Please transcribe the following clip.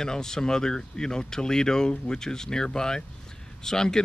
some other, Toledo, which is nearby. So I'm getting